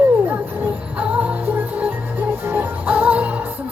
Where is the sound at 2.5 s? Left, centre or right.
Right.